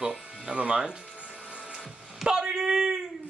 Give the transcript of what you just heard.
But never mind. Body!